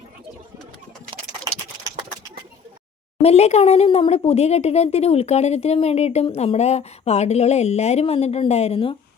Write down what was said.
MLA കാണാനും നമ്മുടെ പുതിയ കെട്ടിടത്തിന്റെ ഉദ്ഘാടനത്തിനും വേണ്ടിയിട്ടും നമ്മുടെ വാർഡിലുള്ള എല്ലാവരും വന്നിട്ടുണ്ടായിരുന്നു.